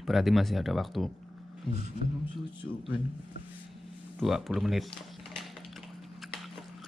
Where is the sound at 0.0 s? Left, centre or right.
Centre.